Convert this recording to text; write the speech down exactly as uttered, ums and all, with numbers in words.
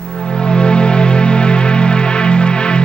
(no speech)